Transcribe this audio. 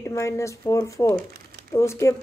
-4 4। तो उसके।